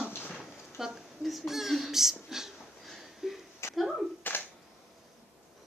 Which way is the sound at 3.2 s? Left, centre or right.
Centre.